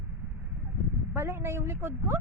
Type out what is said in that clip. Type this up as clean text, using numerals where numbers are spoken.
Balik na yung likod ko.